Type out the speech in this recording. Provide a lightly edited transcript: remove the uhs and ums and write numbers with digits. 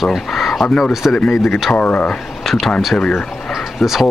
So I've noticed that it made the guitar 2 times heavier. This whole